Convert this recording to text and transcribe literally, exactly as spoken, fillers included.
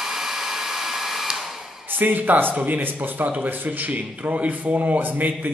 Se il tasto viene spostato verso il centro, il fono smette.